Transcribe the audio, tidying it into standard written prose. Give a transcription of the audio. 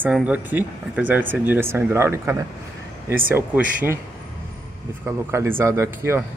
Aqui, apesar de ser direção hidráulica, né? Esse é o coxim, ele fica localizado aqui, ó.